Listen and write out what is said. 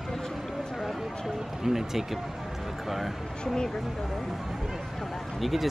What should we do with our other two? I'm gonna take it to the car. Should me and Griffin go there? We just come back. You could just.